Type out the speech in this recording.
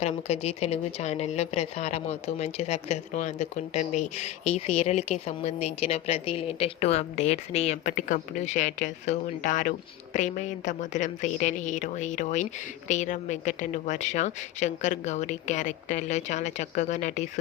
ప్రముఖ జీ తెలుగు ఛానల్లో ప్రసారమవుతూ మంచి సక్సెస్ను అందుకుంటుంది. ఈ సీరియల్కి సంబంధించిన ప్రతి లేటెస్ట్ అప్డేట్స్ని ఎప్పటికప్పుడు షేర్ చేస్తూ ఉంటారు. Prema Entha Madhuram serial hero heroine Sriram Venkat and Varsha Shankar Gauri క్యారెక్టర్లో చాలా చక్కగా నటిస్తూ.